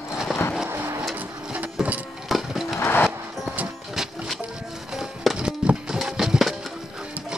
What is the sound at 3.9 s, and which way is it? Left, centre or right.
Music, centre.